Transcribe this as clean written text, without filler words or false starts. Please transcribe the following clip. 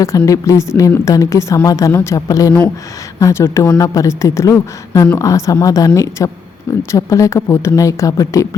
అడగకండి please, నేను దానికి సమాధానం చెప్పలేను. నా చుట్టూ ఉన్న పరిస్థితులు నన్ను ఆ సమాధానాన్ని చెప్పలేకపోతున్నాయి కాబట్టి.